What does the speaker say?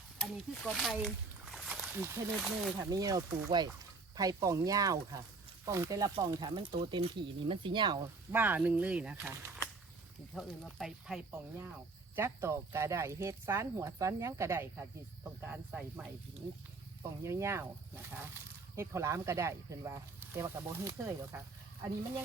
อันนี้คือกอไผ่ อีกชนิดหนึ่งค่ะ แม่ยายน้อยปลูกไว้ ไผ่ป่องยาวค่ะ ป่องแต่ละป่องค่ะ มันโตเต็มที่นี่มันสิยาววาหนึ่งเลยนะคะ นี่เขาเอิ้นว่าไผ่ป่องยาว จักตอกก็ได้ เฮ็ดสานหวดสานหยังก็ได้ค่ะ ที่ต้องการใส่ไม้ที่มันป่องยาวๆ นะคะ เฮ็ดข้าวหลามก็ได้เพิ่นว่า แต่ว่าก็บ่ทันเคยหรอกค่ะ อันนี้มันยัง